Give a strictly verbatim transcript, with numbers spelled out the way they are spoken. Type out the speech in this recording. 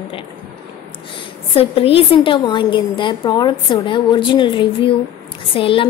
So இப்போ ரீசெண்டாக வாங்கியிருந்த ப்ராடக்ட்ஸோட original review so எல்லாமே.